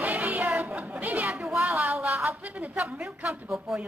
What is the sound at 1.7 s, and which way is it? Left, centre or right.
Speech, right.